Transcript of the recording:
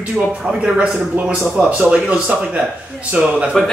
Do, I'll probably get arrested and blow myself up. So like, you know, stuff like that. Yeah. So that's. But.